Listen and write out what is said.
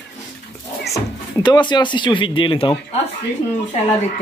Então a senhora assistiu o vídeo dele, então? Assisto no celular de.